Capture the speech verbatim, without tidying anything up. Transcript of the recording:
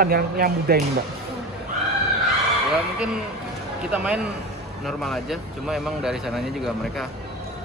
Yang, yang muda ini, Mbak. Ya mungkin kita main normal aja, cuma emang dari sananya juga mereka.